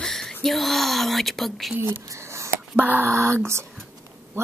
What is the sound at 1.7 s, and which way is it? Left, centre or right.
Speech, right.